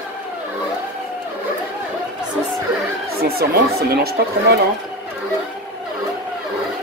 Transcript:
Sincèrement, ça mélange pas trop mal, hein.